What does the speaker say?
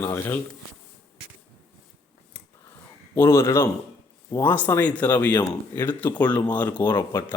ஒருவரிடம் வாசனை திரவியம் எடுத்துக்கொள்ளுமாறு கோரப்பட்டார்.